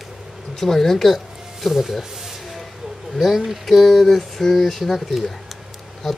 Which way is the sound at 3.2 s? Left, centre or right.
Centre.